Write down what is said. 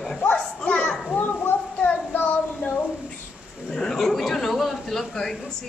What's that one with the long nose? We don't know. We'll have to look out and see.